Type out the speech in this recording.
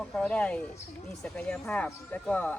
เขาได้มีศักยภาพและก็